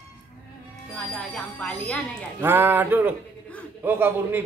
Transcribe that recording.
Sing ada ajak empalian ya. Nah, aduh loh. Oh, Kak Burni.